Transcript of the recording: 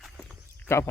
ก็